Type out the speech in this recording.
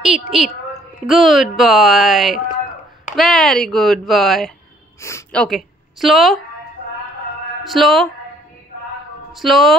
Eat, eat. Good boy. Very good boy. Okay. Slow. Slow. Slow.